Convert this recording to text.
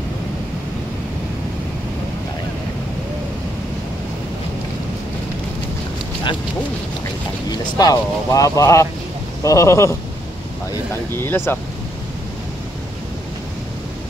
Yan. Oh, pakitang gilas pa, oh. Baba. Oh. Pakitang gilas, oh.